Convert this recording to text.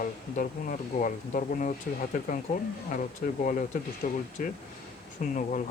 দর্পণ আর গোয়াল। দর্পণে হচ্ছে হাতের কাঙ্কন, আর হচ্ছে গোয়ালে হচ্ছে দুষ্ট করছে শূন্য গোয়াল।